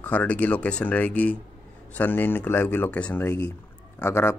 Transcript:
खरड़ की लोकेशन रहेगी, सन्नी इनक्लेव की लोकेशन रहेगी। अगर आप।